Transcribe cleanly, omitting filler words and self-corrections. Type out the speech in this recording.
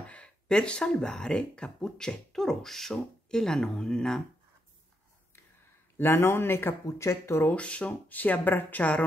per salvare Cappuccetto Rosso e la nonna. La nonna e Cappuccetto Rosso si abbracciarono.